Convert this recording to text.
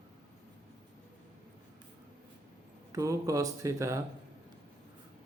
Two cos theta.